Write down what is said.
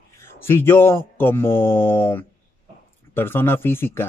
Si yo como persona física.